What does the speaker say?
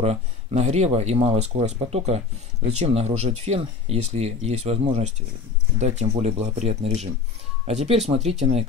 Нагрева и малая скорость потока, зачем нагружать фен, если есть возможность дать им более благоприятный режим? А теперь смотрите на